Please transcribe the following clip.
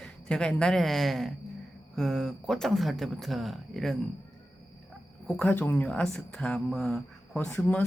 제가 옛날에 그 꽃장사 할 때부터 이런 국화 종류, 아스타, 뭐 코스모스.